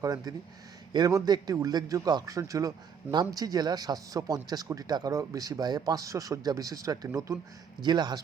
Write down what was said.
করেন তিনি। এর মধ্যে একটি উল্লেখযোগ্য আকর্ষণ ছিল নামচি জেলার 750 কোটি টাকারও বেশি ব্যয়ে 500 শয্যা বিশিষ্ট একটি নতুন জেলা।